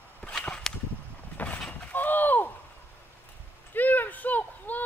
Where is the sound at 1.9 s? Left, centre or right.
Left.